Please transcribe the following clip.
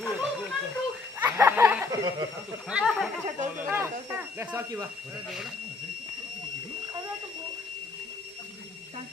ले, सकियो।